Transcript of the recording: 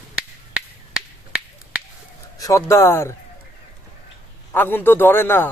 সর্দার, আগুন তো ধরে না।